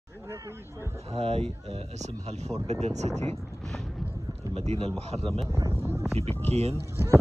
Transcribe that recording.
هاي اسمها ال Forbidden City، المدينة المحرمة في بكين.